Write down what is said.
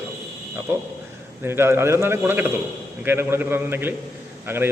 അപ്പോൾ നിങ്ങൾക്ക് അതിൽ നിന്നാണ് ഗുണം കിട്ടത്തുള്ളൂ. നിങ്ങൾക്ക് അതിന്റെ ഗുണം കിട്ടണമെന്നുണ്ടെങ്കിൽ അങ്ങനെ.